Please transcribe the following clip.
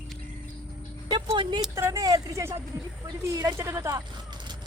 പൊന്നെ, ഇത്ര നേരത്തിന് ശേഷം അഖിലിന് ഇപ്പൊ ഒരു വീടടിച്ചിട്ടാ.